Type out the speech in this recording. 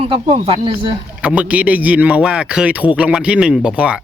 กับความฝันซื่อ เอาเมื่อกี้ได้ยินมาว่าเคยถูกรางวัลที่หนึ่งบอกพ่อ